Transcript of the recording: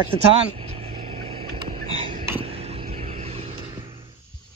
The time.